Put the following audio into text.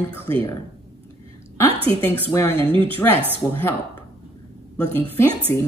Clear. Auntie thinks wearing a new dress will help. Looking fancy.